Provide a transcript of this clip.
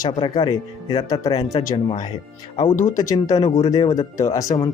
प्रकारे दत्तात्रयांचा जन्म आहे. अवधूत चिंतन गुरुदेव दत्त असं म्हणतो.